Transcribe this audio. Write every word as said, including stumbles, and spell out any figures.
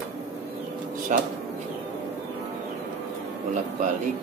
Sat, bolak-balik.